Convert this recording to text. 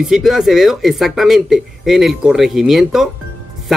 Municipio de Acevedo, exactamente en el corregimiento.